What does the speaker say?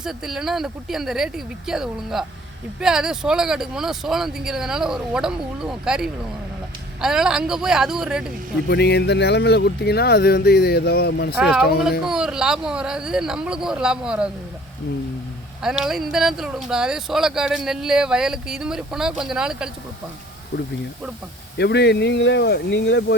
சத்து இல்லைன்னா அந்த குட்டி அந்த ரேட்டுக்கு விற்காது ஒழுங்கா. இப்போ அதே சோளக்காட்டுக்கு போனால் சோளம் திங்கிறதுனால ஒரு உடம்பு உழுவும், கறி விழுவும். அதனால் அங்கே போய் அது ஒரு ரேட்டு விற்கும். இப்போ நீங்கள் இந்த நிலமையில கொடுத்தீங்கன்னா அது வந்து இது ஏதோ மனசு கஷ்டம். அவங்களுக்கும் ஒரு லாபம் வராது, நம்மளுக்கும் ஒரு லாபம் வராது இதில். அதனால இந்த நேரத்தில் கொடுக்க முடியாது. அதே சோளக்காடு, நெல், வயலுக்கு இது மாதிரி போனால் கொஞ்ச நாள் கழிச்சு கொடுப்பாங்க. கொடுப்பீங்க. கொடுப்பாங்க. எப்படி நீங்களே போய்?